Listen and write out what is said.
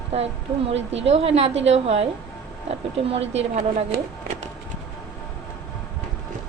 তা একটু মরিচ দিলেও হয়, না দিলেও হয়, তারপর একটু মরিচ দিলে ভালো লাগে।